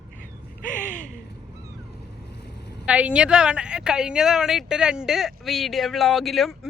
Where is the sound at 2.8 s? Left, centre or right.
Centre.